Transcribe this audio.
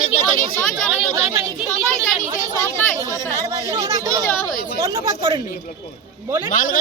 অনেকবার জানানো হয়েছে, সবাই জানিয়েছে, সবাই লিখিতও দেওয়া হয়েছে। কর্ণপাত করেননি বলেন।